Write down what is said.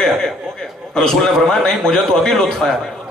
गया। रसूल ने फरमाया नहीं, मुझे तो अभी लुत्फ आया।